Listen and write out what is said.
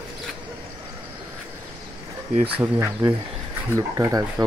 ये सब यहाँ पे लुट्टा टाइप का।